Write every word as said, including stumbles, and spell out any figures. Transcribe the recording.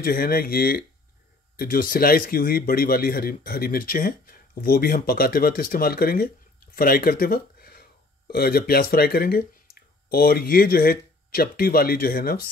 जो है ना ये जो स्लाइस की हुई बड़ी वाली हरी हरी मिर्चें हैं वो भी हम पकाते वक्त इस्तेमाल करेंगे, फ्राई करते वक्त जब प्याज फ्राई करेंगे। और ये जो है चपटी वाली जो है ना।